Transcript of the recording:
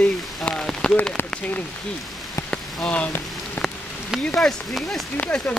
Good at retaining heat. You guys don't